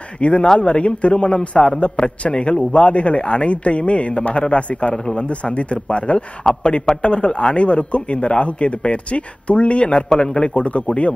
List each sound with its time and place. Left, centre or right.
0.2 s a man's voice: left
4.9 s a man's voice: left
5.3 s a man's voice: left